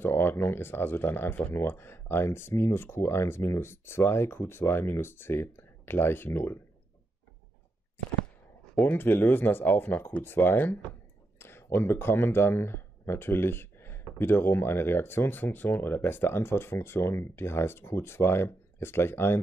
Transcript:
Ordnung ist also dann einfach nur 1 minus Q1 minus 2 Q2 minus C gleich 0. Und wir lösen das auf nach Q2 und bekommen dann natürlich wiederum eine Reaktionsfunktion oder beste Antwortfunktion, die heißt Q2 ist gleich 1.